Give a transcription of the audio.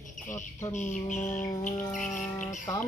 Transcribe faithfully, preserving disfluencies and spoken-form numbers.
Có thân tám.